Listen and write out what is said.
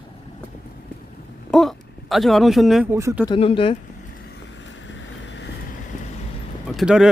어? 아직 안 오셨네. 오실 때 됐는데. 기다려.